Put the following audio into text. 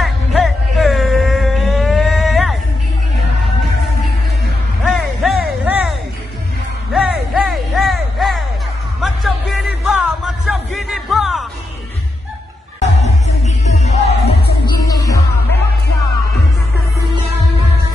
Hey, hey, hey, hey, hey, hey, hey, hey, hey. Macam gini ba, macam gini ba.